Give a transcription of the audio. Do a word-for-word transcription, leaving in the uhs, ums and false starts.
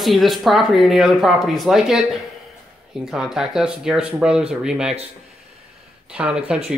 See this property or any other properties like it, you can contact us at Garrison Brothers at RE/MAX Town and Country.